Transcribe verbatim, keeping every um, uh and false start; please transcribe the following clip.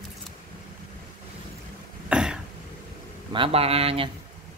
Mã ba A nha.